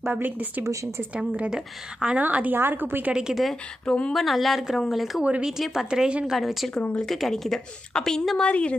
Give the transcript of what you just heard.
Public distribution சிஸ்டம்ங்கிறது. ஆனால் அது யாருக்கு போய் கிடைக்கிது? ரொம்ப நல்லா இருக்கிறவங்களுக்கு, ஒரு வீட்லேயே 10 ரேஷன் கார்டு வச்சுருக்கிறவங்களுக்கு கிடைக்கிது. அப்போ இந்த மாதிரி.